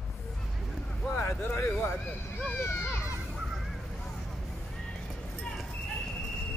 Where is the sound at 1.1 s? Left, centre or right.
Left.